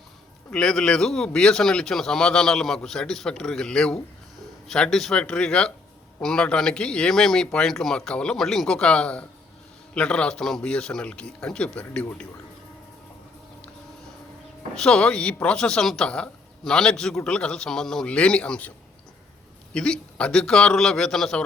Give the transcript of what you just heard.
లేదు లేదు, బిఎస్ఎన్ఎల్ ఇచ్చిన సమాధానాలు మాకు సాటిస్ఫాక్టరీగా లేవు. సాటిస్ఫాక్టరీగా ఉండటానికి ఏమేమి పాయింట్లు మాకు కావాలో మళ్ళీ ఇంకొక లెటర్ రాస్తున్నాం బిఎస్ఎన్ఎల్కి అని చెప్పారు డిఓటి వాళ్ళు. సో ఈ ప్రాసెస్ అంతా నాన్ ఎగ్జిక్యూటివ్లకు అసలు సంబంధం లేని అంశం. ఇది అధికారుల వేతన సవరణ.